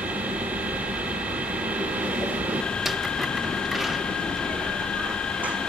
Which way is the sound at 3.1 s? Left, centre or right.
Centre.